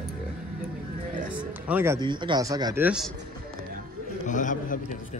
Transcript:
Yeah. That's it. I only got these. I got this. Yeah.